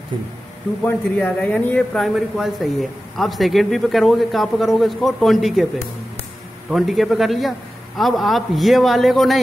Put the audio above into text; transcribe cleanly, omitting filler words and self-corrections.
2.3 आ गया, यानी ये प्राइमरी कॉइल सही है। आप सेकेंडरी पे करोगे, कहाँ पे करोगे इसको? 20K पे, 20K पे कर लिया। अब आप ये वाले को नहीं।